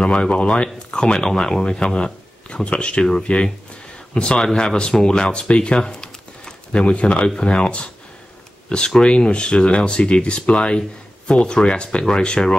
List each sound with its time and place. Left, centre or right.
0.0 s speech: left
2.5 s speech: left
6.7 s speech: left